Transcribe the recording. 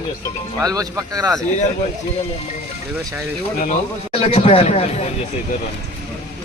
వాళ్ళు వచ్చి పక్కకు రావాలి. వచ్చిపోయాలి.